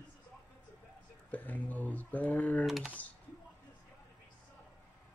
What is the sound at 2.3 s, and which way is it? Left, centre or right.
Typing, centre.